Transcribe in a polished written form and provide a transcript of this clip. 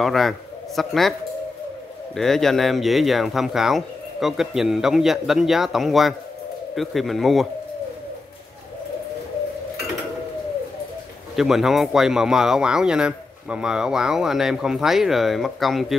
Rõ ràng, sắc nét để cho anh em dễ dàng tham khảo, có cách nhìn đánh giá tổng quan trước khi mình mua. Chứ mình không có quay mờ mờ ảo ảo nha anh em, mờ mờ ảo ảo anh em không thấy rồi mất công kêu.